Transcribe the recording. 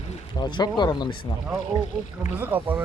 Daha çok var onda misina. Ya o kırmızı kapanı.